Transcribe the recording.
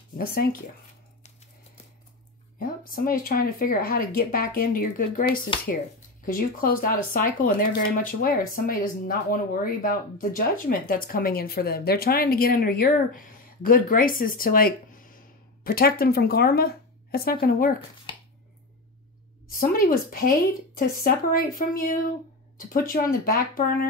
No, thank you. Yep, somebody's trying to figure out how to get back into your good graces here, because you've closed out a cycle and they're very much aware. Somebody does not want to worry about the judgment that's coming in for them. They're trying to get under your good graces to, like, protect them from karma. That's not going to work. Somebody was paid to separate from you, to put you on the back burner.